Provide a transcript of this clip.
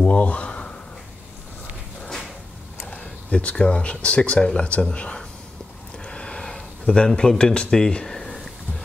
Wall. It's got 6 outlets in it. So then plugged into the